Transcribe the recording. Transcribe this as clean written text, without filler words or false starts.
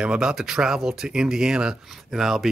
I'm about to travel to Indiana, and I'll be